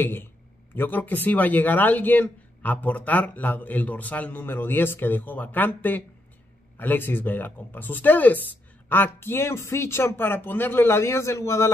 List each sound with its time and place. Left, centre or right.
0.0 s speech: left